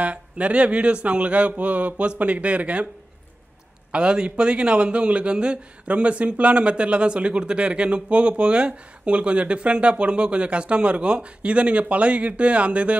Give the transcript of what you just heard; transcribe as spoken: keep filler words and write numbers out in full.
நிறைய வீடியோஸ் நான் உங்களுக்காக போ போஸ்ட் பண்ணிக்கிட்டே இருக்கேன். அதாவது இப்போதைக்கு நான் வந்து உங்களுக்கு வந்து ரொம்ப சிம்பிளான மெத்தடில் தான் சொல்லி கொடுத்துட்டே இருக்கேன். இன்னும் போக போக உங்களுக்கு கொஞ்சம் டிஃப்ரெண்ட்டாக போடும்போது கொஞ்சம் கஷ்டமாக இருக்கும். இதை நீங்கள் பழகிக்கிட்டு அந்த இதை.